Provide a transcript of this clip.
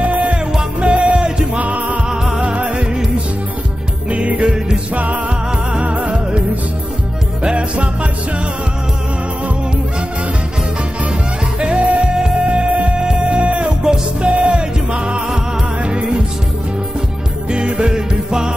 Eu amei demais, ninguém desfaz essa paixão. Eu gostei demais e bem me faz.